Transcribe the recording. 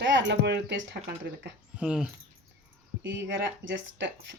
ಅಲ್ಲ ಬೆಳ್ಳುಳ್ಳಿ ಪೇಸ್ಟ್ ಹಾಕೊಂಡ್ರಿ ಇದಕ್ಕೆ. ಈಗರ ಜಸ್ಟ್.